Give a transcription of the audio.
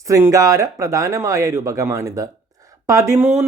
ശൃംഗാര പ്രധാനമായ രൂപകമാണിത്. 13.